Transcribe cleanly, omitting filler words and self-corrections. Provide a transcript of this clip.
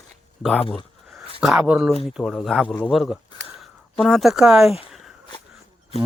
घाबरलो मी, थोडं घाबरलो बरं का. पण आता काय.